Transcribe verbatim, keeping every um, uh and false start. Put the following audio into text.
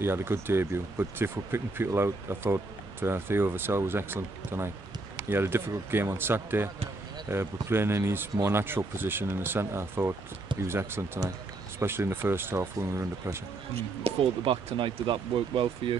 He had a good debut, but if we're picking people out, I thought uh, Theo Vassell was excellent tonight. He had a difficult game on Saturday, uh, but playing in his more natural position in the centre, I thought he was excellent tonight, especially in the first half when we were under pressure. Mm. Four at the back tonight, did that work well for you?